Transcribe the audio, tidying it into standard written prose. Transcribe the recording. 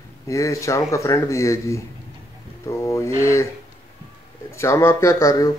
ये शाम का फ्रेंड भी है जी। तो ये शाम आप क्या कर रहे हो?